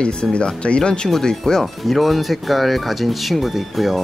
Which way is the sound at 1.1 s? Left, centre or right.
Centre.